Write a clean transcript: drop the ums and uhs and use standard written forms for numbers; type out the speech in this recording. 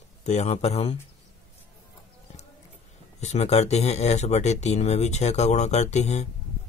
तो यहाँ पर हम इसमें करते हैं s बटे 3 में भी 6 का गुणा करते हैं।